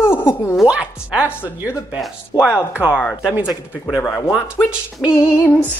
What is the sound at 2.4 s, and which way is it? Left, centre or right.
Speech, centre.